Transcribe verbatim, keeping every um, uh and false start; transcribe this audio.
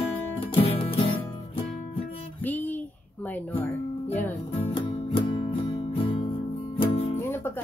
B minor. Yan. Yun ang pagka